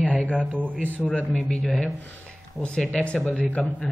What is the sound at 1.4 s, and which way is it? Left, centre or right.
Speech, centre.